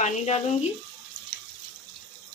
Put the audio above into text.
पानी डालूंगी।